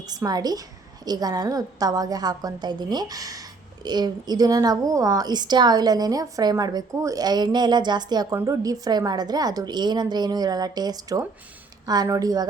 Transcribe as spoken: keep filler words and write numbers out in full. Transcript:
Mix ಮಾಡಿ ಈಗ ನಾನು ತವಾಗೆ ಹಾಕ್ಕೊತಾ ಇದ್ದೀನಿ. ಇದನ್ನು ನಾವು ಇಷ್ಟೇ ಆಯಿಲಲ್ಲೇ ಫ್ರೈ ಮಾಡಬೇಕು. ಎಣ್ಣೆ ಎಲ್ಲ ಜಾಸ್ತಿ ಹಾಕ್ಕೊಂಡು ಡೀಪ್ ಫ್ರೈ ಮಾಡಿದ್ರೆ ಅದು ಏನಂದರೆ ಏನೂ ಇರೋಲ್ಲ ಟೇಸ್ಟು. ನೋಡಿ ಇವಾಗ.